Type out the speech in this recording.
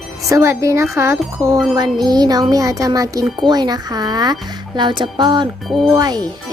สวัสดีนะคะทุกคนวันนี้น้องเมียจะมากินกล้วยนะคะ เราจะป้อนกล้วย